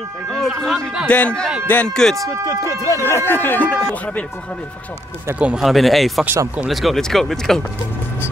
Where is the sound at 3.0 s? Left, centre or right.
Left.